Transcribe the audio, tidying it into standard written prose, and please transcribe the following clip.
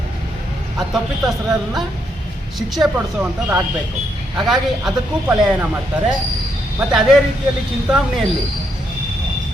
ಆ ತಪ್ಪಿತಸ್ಥರನ್ನು ಶಿಕ್ಷೆ ಪಡಿಸುವಂಥದ್ದು ಆಗಬೇಕು. ಹಾಗಾಗಿ ಅದಕ್ಕೂ ಪಲಾಯನ ಮಾಡ್ತಾರೆ. ಮತ್ತು ಅದೇ ರೀತಿಯಲ್ಲಿ ಚಿಂತಾಮಣಿಯಲ್ಲಿ.